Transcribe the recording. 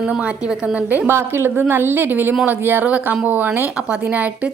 മാറ്റി വെക്കുന്നുണ്ട്. ബാക്കിയുള്ളത് നല്ല എരിവിൽ മുളക് ചാറ് വെക്കാൻ പോവാണ്. അപ്പോൾ അതിനായിട്ട്